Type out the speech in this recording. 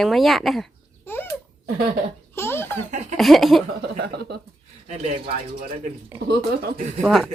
งมายะได้อค่ะ ให้แรงวายหัวแล้วก็หนี บ่